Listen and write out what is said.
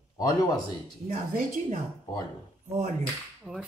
Óleo ou azeite? Não, azeite não. Óleo. Óleo.